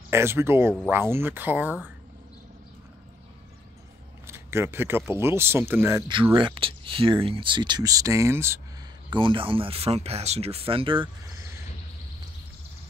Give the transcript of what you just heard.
As we go around the car, gonna pick up a little something that dripped here. You can see two stains going down that front passenger fender.